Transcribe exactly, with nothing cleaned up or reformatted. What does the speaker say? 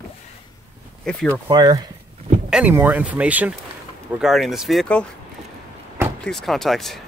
If you require any more information regarding this vehicle, please contact.